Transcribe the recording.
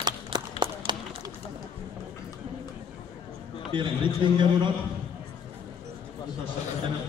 Kérem Rittlinger urat, mutassa be.